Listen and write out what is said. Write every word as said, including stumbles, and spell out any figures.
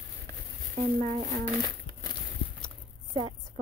And my um, sets.